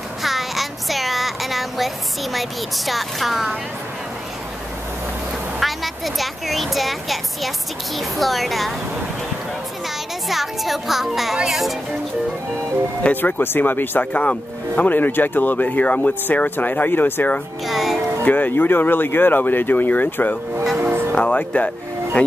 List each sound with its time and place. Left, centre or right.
0.2 s a sound: centre
2.3 s a woman's voice: centre
5.6 s a woman's voice: centre
10.2 s a woman's voice: centre
13.1 s speech: left
14.1 s speech: left
17.6 s music: centre
18.2 s speech: left
20.7 s music: right
21.1 s music: left